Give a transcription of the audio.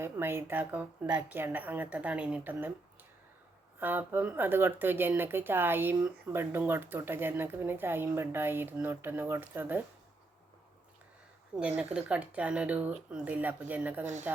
മൈദ ഒക്കെ ഉണ്ടാക്കിയാണ്ട് അങ്ങനത്തതാണ് ഇനിട്ടൊന്ന്. അപ്പം അത് കൊടുത്തു. ജന്നക്ക് ചായയും ബ്രെഡും കൊടുത്തു കേട്ടോ. ജന്നക്ക് പിന്നെ ചായയും ബ്രെഡായിരുന്നു കേട്ടോ കൊടുത്തത്. ജന്നക്ക് ഇത് കടിച്ചാനൊരു ഇതില്ല. അപ്പോൾ ജന്നക്ക് അങ്ങനെ.